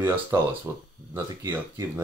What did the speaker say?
И осталось вот на такие активные.